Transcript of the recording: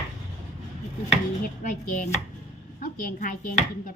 เฮ็ดจั่งซี้ เฮ็ดไว้แกง เฮาแกงขายแกงกินก็